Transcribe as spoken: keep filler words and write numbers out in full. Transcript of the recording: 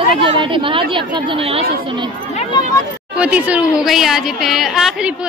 जी बैठे महाराज जी, अब सब जने आए सो सुने। पोथी शुरू हो गई आज इतने आखिरी।